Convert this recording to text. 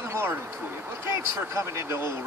Good morning to you. Well, thanks for coming into Old